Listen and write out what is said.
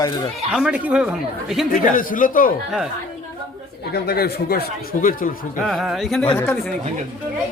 আলমারি কিভাবে ভাঙলো এখান থেকে? এখানে ছিল তো। হ্যাঁ। এখান থেকে সুকেশ ছিল, সুকেশ। হ্যাঁ, এখান থেকে ধাক্কা দিছে নাকি?